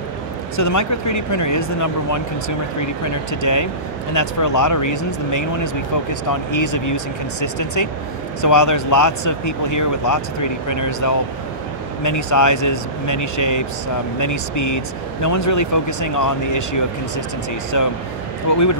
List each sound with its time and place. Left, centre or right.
0.6 s speech: left
17.7 s speech: left